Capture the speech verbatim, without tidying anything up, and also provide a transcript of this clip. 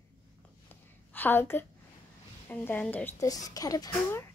Hug. And then there's this caterpillar.